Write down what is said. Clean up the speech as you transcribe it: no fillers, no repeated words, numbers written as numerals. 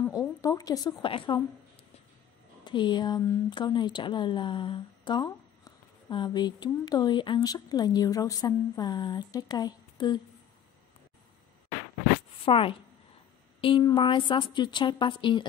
Uống tốt cho sức khỏe không? Thì câu này trả lời là có. Vì chúng tôi ăn rất là nhiều rau xanh và trái cây tươi. 5. In mind that you take part in.